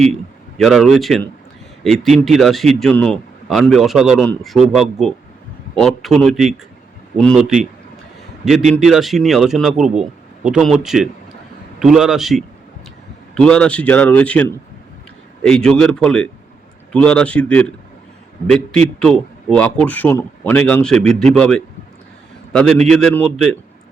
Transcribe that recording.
যারা রয়েছেন, এই তিনটি রাশির জন্য আনবে অসাধারণ সৌভাগ্য, অর্থনৈতিক উন্নতি। যে তিনটি রাশি নিয়ে আলোচনা করব, প্রথম হচ্ছে তুলা রাশি। তুলা রাশি যারা রয়েছেন, এই যোগের ফলে তুলা রাশিদের ব্যক্তিত্ব ও আকর্ষণ অনেকাংশে বৃদ্ধি পাবে। তাদের নিজেদের মধ্যে।